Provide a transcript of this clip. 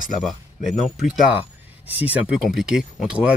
Là-bas. Maintenant, plus tard, si c'est un peu compliqué, on trouvera.